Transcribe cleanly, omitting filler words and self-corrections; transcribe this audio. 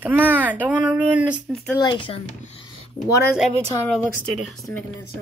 Come on, don't want to ruin this installation. What is every time Roblox Studio has to make an installation?